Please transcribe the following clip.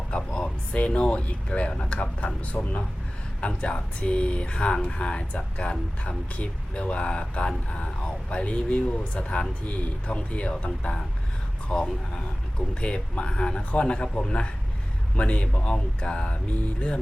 ກັບອ້ອມເຊໂນอีกแล้วนะครับท่านผู้ชมเนาะ หลังจากที่ห่างหายจากการทำคลิป หรือว่าการออกไปรีวิวสถานที่ท่องเที่ยวต่างๆ ของกรุงเทพมหานครนะครับผมนะ ມື້ນີ້ບ່າວອ້ອມກະມີເລື່ອ